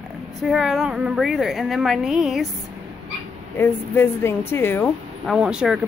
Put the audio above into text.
Sweetheart, I don't remember either. And then my niece is visiting too. I won't show her.